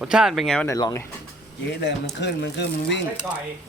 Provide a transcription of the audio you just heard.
รสชาติเป็นไงวะไหนลองไง เจ๊เลยมันขึ้นมันขึ้นมันวิ่ง ก่อย